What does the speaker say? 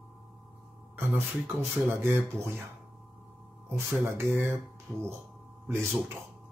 En Afrique, on fait la guerre pour rien. On fait la guerre pour les autres.